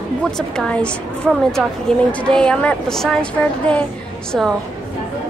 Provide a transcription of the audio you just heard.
What's up guys, from It's Aki Gaming. Today I'm at the science fair today, so.